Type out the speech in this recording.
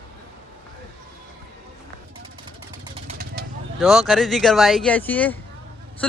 જો ખરીદી કરવા આવી ગયા છીએ. શું?